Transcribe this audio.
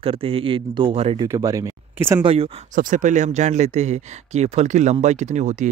करते हैं ये दो वैरायटियों के बारे में। किसान भाइयों, सबसे पहले हम जान लेते हैं कि फल की लंबाई कितनी होती है।